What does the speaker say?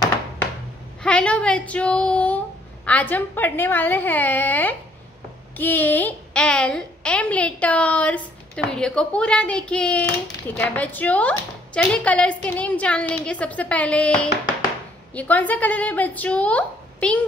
Hello बच्चों, आज हम पढ़ने वाले हैं KLM letters. तो वीडियो को पूरा देखिए, ठीक है बच्चों। चलिए कलर्स के नेम जान लेंगे। सबसे पहले ये कौन सा कलर है बच्चों? पिंक।